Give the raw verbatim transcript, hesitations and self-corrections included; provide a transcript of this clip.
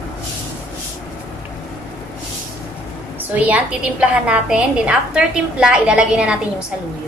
So, yan, titimplahan natin. Then, after timpla, ilalagay na natin yung saluyot.